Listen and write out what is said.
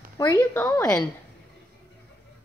Where are you going?